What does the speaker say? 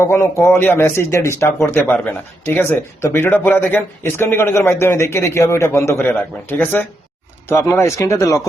কখনো কল ইয়া মেসেজ দিয়ে ডিস্টার্ব করতে পারবে না, ঠিক আছে? তো ভিডিওটা পুরো দেখেন, স্ক্রিন রেকর্ডিং এর মাধ্যমে দেখে কিভাবে ওটা বন্ধ করে রাখবেন, ঠিক আছে? তো আপনারা স্ক্রিনটাতে লক্ষ্য।